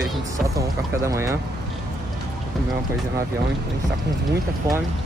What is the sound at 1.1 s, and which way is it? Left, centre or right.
Speech, centre.